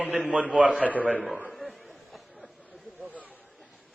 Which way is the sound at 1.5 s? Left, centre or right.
Centre.